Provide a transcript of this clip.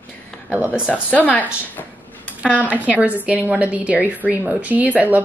I love this stuff so much. I can't resist getting one of the dairy-free mochis. I love